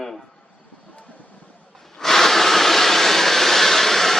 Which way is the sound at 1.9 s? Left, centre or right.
Centre.